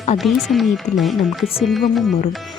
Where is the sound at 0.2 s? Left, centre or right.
Centre.